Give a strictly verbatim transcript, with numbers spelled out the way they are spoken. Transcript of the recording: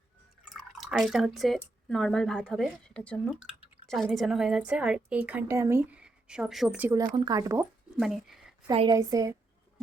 আর এটা হচ্ছে নর্মাল ভাত হবে, সেটার জন্য চাল ভেজানো হয়ে গেছে। আর এইখানটায় আমি সব সবজিগুলো এখন কাটবো, মানে ফ্রাইড রাইসে।